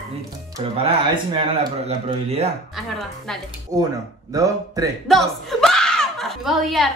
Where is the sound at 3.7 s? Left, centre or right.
Centre.